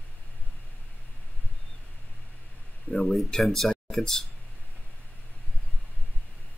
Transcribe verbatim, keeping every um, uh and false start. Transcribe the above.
I'm gonna wait ten seconds.